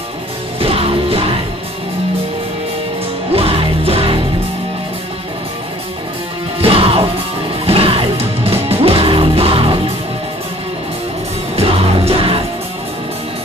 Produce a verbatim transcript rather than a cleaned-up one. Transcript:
Something waiting for me. Welcome. Darkness.